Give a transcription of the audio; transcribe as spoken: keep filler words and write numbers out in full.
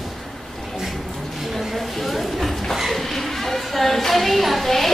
Number four. It's uh, saving a day.